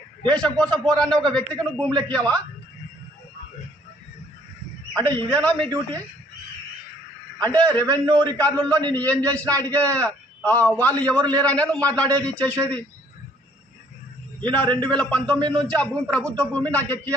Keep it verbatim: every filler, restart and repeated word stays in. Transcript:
దేశం కోసం పోరాడిన ఒక వ్యక్తికి నువ్వు భూములు ఎక్కియావా? అంటే ఇదేనా మీ డ్యూటీ? అంటే రెవెన్యూ రికార్డుల్లో నేను ఏం చేసినా అడిగే ఆ, వాళ్ళు ఎవరు లేరనే నువ్వు మాట్లాడేది, చేసేది. ఈయన రెండు వేల పంతొమ్మిది నుంచి ఆ భూమి ప్రభుత్వ భూమి నాకు ఎక్కి.